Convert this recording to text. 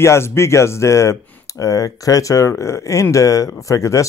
As big as the crater in the Frigidus.